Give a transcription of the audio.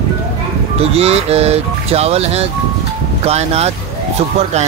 तो ये चावल हैं कायनात, सुपर।